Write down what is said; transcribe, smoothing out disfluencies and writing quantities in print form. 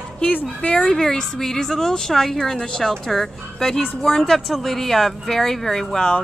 He's very, very sweet. He's a little shy here in the shelter, but he's warmed up to Lydia very, very well.